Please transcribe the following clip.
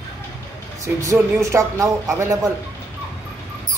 Shih Tzu new stock now available.